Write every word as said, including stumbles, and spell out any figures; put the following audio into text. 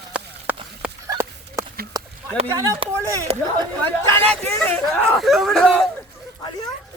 മച്ചാനെ പൊളി. മച്ചാനെ.